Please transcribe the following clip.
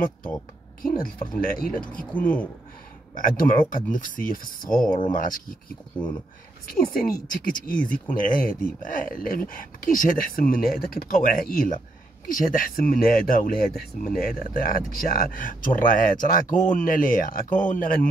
ال top. كاين هاد الفرد من العائلات كيكونوا عندهم عقد نفسية في الصغور وما عرفتش كيكونوا. الإنسان take it easy، يكون عادي، ما كاينش هذا أحسن من هذا، كيبقاو عائلة، ما كاينش هذا أحسن من هذا ولا هذا أحسن من هذا. هذاك الشيء تراهات راه كنا ليها كنا.